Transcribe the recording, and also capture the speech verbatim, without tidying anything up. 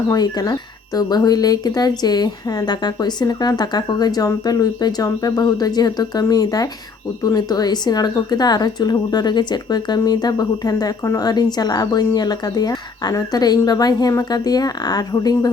ᱦᱩᱭ ᱠᱟᱱᱟ᱾ ᱛᱚ ᱵᱟᱹᱦᱩᱭ ᱞᱟᱹᱭ ᱠᱮᱫᱟ ᱡᱮ ᱫᱟᱠᱟ ᱠᱚ ᱤᱥᱤᱱ ᱟᱠᱟᱱᱟ, ᱫᱟᱠᱟ ᱠᱚᱜᱮ ᱡᱚᱢ ᱯᱮ, ᱞᱩᱭ ᱯᱮ, ᱡᱚᱢ ᱯᱮ᱾ ᱵᱟᱹᱦᱩ ᱫᱚ ᱡᱮᱦᱮᱛᱩ ᱠᱟᱹᱢᱤᱭᱮᱫᱟᱭ, ᱩᱛᱩ ᱱᱤᱛᱚᱜ ᱮ ᱤᱥᱤᱱ ᱟᱬᱜᱚ ᱠᱮᱫᱟ, ᱟᱨᱦᱚᱸ ᱪᱩᱞᱦᱟᱹ ᱵᱩᱴᱟᱹ ᱨᱮᱜᱮ ᱪᱮᱫ ᱠᱚᱭ ᱠᱟᱹᱢᱤᱭᱮᱫᱟ᱾ ᱵᱟᱹᱦᱩ ᱴᱷᱮᱱ ᱫᱚ ᱮᱠᱷᱚᱱᱳ ᱟᱹᱣᱨᱤᱧ ᱪᱟᱞᱟᱜᱼᱟ, ᱵᱟᱹᱧ ᱧᱮᱞ ᱟᱠᱟᱫᱮᱭᱟ᱾ ᱟᱨ ᱱᱚᱛᱮ ᱨᱮ ᱤᱧ ᱵᱟᱵᱟᱧ ᱦᱮᱢ ᱟᱠᱟᱫᱮᱭᱟ ᱟᱨ ᱦᱩᱰᱤᱧ ᱵᱟᱹᱦᱩ᱾